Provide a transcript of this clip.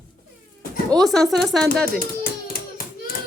Oğuzhan, sıra səndədir.